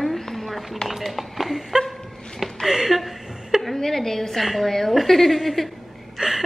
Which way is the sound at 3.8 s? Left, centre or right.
Centre.